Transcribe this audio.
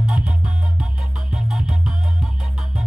(no speech)